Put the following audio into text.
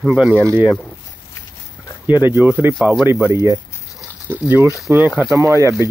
बनी जांदी ऐ। एह्दे जूस दी पावर ही बड़ी ऐ। जूस कि'यां खत्म होआ जाए।